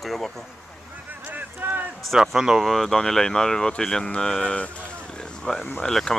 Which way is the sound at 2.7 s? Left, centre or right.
Centre.